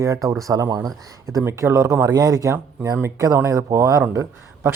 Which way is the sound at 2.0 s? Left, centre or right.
Right.